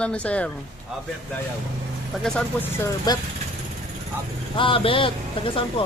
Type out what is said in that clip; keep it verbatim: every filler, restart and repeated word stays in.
Ni Sir? Abet Dayaw. Taga saan po si Sir Beth? Abet. Ah, Beth. Taga saan po?